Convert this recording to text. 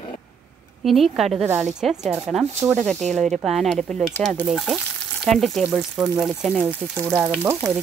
ഇനി കടുക് താളിച്ച് ചേർക്കണം. ചൂട് കട്ടിയുള്ള ഒരു പാൻ അടുപ്പിൽ വെച്ച് അതിലേക്ക് 2 ടേബിൾ സ്പൂൺ വെളിച്ചെണ്ണ ഒഴിച്ച് ചൂടാകുമ്പോൾ 1